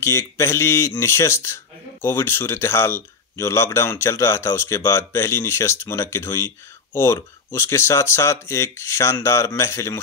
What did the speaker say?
की एक पहली नशिस्त, कोविड सूरत हाल जो लॉकडाउन चल रहा था उसके बाद पहली नशिस्त मुनक्किद हुई और उसके साथ साथ एक शानदार महफिल।